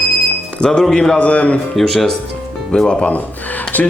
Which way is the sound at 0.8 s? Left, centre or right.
Left.